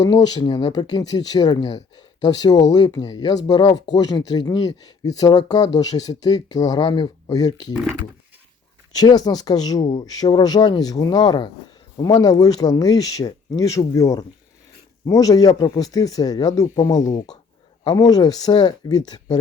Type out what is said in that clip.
Плодоношення наприкінці червня та всього липня я збирав кожні 3 дні від 40 до 60 кг огірків. Чесно скажу, що врожайність Гунара у мене вийшла нижче, ніж у Бьорн. Може, я припустився ряду помилок, а може, все від